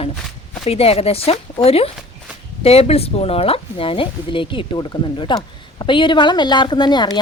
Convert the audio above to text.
അപ്പോൾ ഇത് ഏകദേശം ഒരു ടേബിൾ സ്പൂണോളം ഞാൻ ഇതിലേക്ക് ഇട്ട് കൊടുക്കുന്നുണ്ട് കേട്ടോ. അപ്പോൾ ഈ ഒരു വളം എല്ലാവർക്കും തന്നെ അറിയാം.